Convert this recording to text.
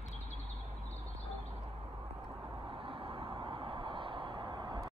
(no speech)